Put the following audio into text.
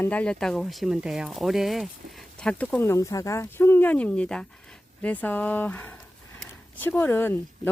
안 달렸다고 보시면 돼요. 올해 작두콩 농사가 흉년입니다. 그래서 시골은